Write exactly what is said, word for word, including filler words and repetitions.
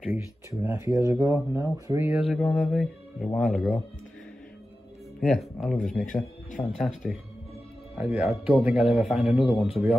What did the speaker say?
Geez, two and a half years ago now, three years ago maybe, it was a while ago. Yeah, I love this mixer. It's fantastic. I, I don't think I'd ever find another one, to be honest.